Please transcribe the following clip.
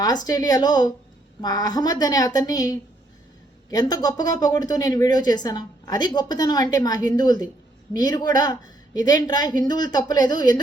ఆస్ట్రేలియాలో మా అహ్మద్ అనే అతన్ని ఎంత గొప్పగా పొగుడుతూ నేను వీడియో చేశాను. అది గొప్పతనం అంటే మా హిందువులది. మీరు కూడా ఇదేంట్రా హిందువులు తప్పులేదు, ఎందుకు?